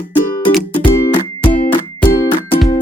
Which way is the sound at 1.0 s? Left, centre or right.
Centre.